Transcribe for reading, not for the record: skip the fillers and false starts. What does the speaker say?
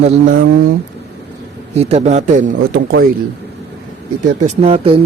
Ng heater natin o itong coil. Itetest natin.